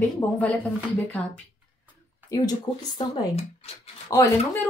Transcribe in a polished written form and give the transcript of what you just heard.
Bem bom, vale a pena ter backup. E o de cookies também. Olha, número